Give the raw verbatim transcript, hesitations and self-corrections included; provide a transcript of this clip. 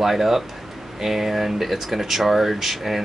Light up, and it's gonna charge, and